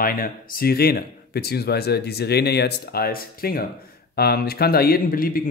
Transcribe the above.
Meine Sirene, beziehungsweise die Sirene jetzt als Klinge. Ich kann da jeden beliebigen